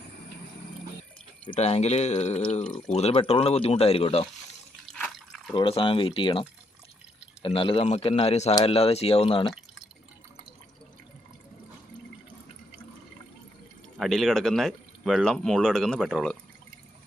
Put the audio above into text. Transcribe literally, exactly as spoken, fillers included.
ഈ ടാങ്കിൽ കൂടുതൽ പെട്രോളിന്റെ ബുദ്ധിമുട്ടായിരിക്കും കേട്ടോ. ഒരുപാട് സമയം വെയിറ്റ് ചെയ്യണം. എന്നാലിത് നമുക്ക് തന്നെ ആരും സഹായമില്ലാതെ ചെയ്യാവുന്നതാണ്. അടിയിൽ കിടക്കുന്ന വെള്ളം, മുകളിൽ കിടക്കുന്ന പെട്രോള്.